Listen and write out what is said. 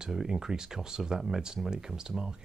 To increase costs of that medicine when it comes to market.